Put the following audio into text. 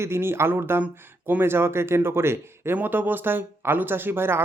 প্রতিদিনই আলুর দাম কমে যাওয়াকে কেন্দ্র করে। এমতো অবস্থায় আলু চাষি ভাইরা।